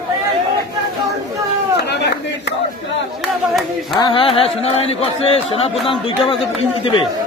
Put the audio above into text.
হ্যাঁ হ্যাঁ হ্যাঁ, সেনাবাহিনী করছে। সেনাপ্রধান 2টা বাজে দেবে।